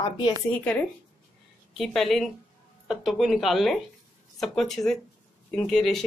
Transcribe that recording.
आप भी ऐसे ही करें कि पहले इन पत्तों को निकाल लें, सबको अच्छे से इनके रेशे।